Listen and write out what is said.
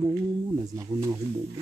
Humu na zinavuniwa humu humu.